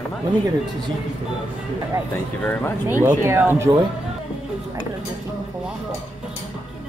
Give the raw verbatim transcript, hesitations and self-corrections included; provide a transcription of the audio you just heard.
Let me get a tzatziki for that. All right. Thank you very much. Thank You're welcome. you. Enjoy. I could have just eaten falafel.